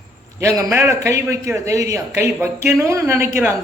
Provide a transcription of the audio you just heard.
எங்கள் மேலே கை வைக்கிற தைரியம், கை வைக்கணும்னு நினைக்கிற அந்த